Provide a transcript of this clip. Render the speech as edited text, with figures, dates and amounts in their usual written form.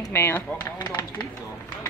Man. Well, I don't tweet though.